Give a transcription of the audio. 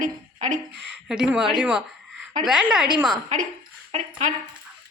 அடி. அடிமா அடிமா, வேண்டாம் அடிமா. அடி அடி அடி.